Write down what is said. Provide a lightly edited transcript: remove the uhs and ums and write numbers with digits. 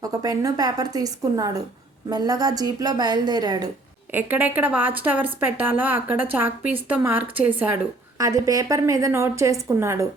ఒక pen, paper తీసుకున్నాడు. మెల్లగా జీప్లో బయలుదేరాడు. ఎక్కడెక్కడ వాచ్ టవర్స్ పెట్టాలో అక్కడ చాక్ పీస్ తో మార్క్ చేశాడు. అది పేపర్ మీద నోట్ చేసుకున్నాడు.